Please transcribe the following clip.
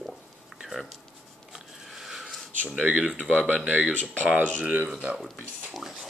Okay. So negative divided by negative is a positive, and that would be 3.